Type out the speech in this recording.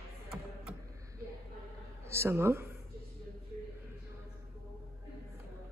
Summer.